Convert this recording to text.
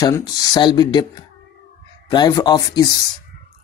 Shall be deprived of its.